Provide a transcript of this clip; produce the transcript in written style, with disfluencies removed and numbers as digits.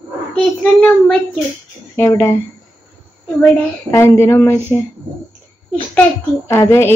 ടീച്ചറിനെ ഉമ്മച്ചു. എവിടെ? ഇവിടെ. അതെന്തിനാ ഉമ്മച്ചേ? ഇഷ്ടാക്കി. അതെ.